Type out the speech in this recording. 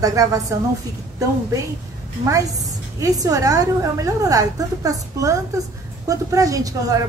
Da gravação não fique tão bem, mas esse horário é o melhor horário, tanto para as plantas quanto para a gente, que é um horário.